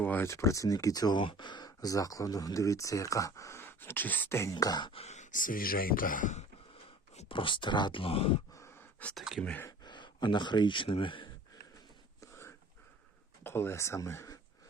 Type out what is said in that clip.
Бувають працівники цього закладу. Дивіться, яка чистенька, свіженька простирадло з такими анахроїчними колесами.